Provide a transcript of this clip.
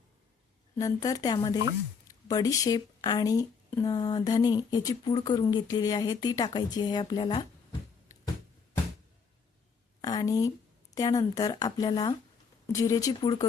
नंतर त्यामध्ये बडीशेप आणि धने याची पूड करून घेतलेली आहे, ती टाकायची आहे आपल्याला. आणि त्यानंतर आपल्याला जिरेची पूड.